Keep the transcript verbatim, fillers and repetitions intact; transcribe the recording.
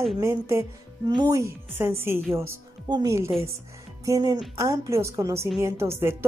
Realmente muy sencillos, humildes, tienen amplios conocimientos de todo.